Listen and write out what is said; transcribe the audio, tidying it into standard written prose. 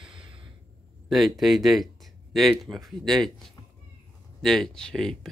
Deita aí, deita. Deite, meu filho, deite. Deite aí.